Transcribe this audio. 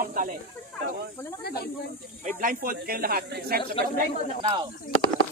Tali. May blindfold kayo lahat except sa president. Now.